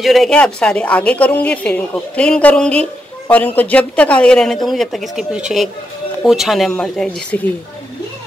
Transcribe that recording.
जो रह गया अब सारे आगे करूँगी, फिर इनको क्लीन करूँगी और इनको जब तक आगे रहने दूँगी जब तक इसके पीछे एक पोछा न मर जाए, जिससे कि।